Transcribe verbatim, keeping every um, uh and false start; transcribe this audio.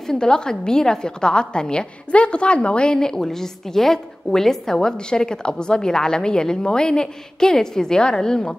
في انطلاقة كبيرة في قطاعات تانية زي قطاع الموانئ واللوجستيات، ولسه وفد شركة أبو ظبي العالمية للموانئ كانت في زيارة للمنطقة.